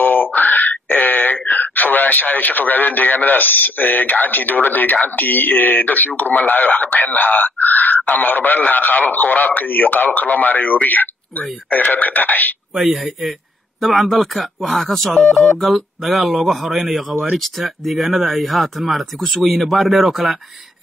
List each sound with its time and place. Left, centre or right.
0.0 s a sound: left
4.9 s speech: left
12.7 s speech: centre